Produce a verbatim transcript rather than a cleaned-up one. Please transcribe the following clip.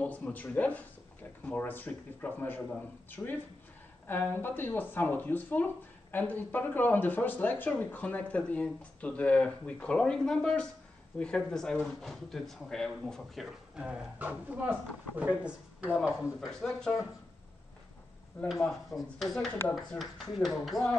Small tree depth, so like more restrictive graph measure than treewidth, and but it was somewhat useful. And in particular, on the first lecture, we connected it to the weak coloring numbers. We had this, I will put it, okay, I will move up here. Uh, we had this lemma from the first lecture, lemma from the first lecture that the tree depth of graph.